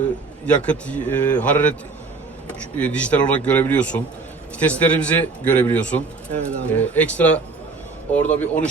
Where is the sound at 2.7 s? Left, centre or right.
Centre.